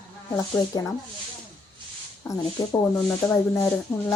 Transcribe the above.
വിളക്ക് വയ്ക്കണം. അങ്ങനെയൊക്കെ പോകുന്നു ഇന്നത്തെ വൈകുന്നേരമുള്ള.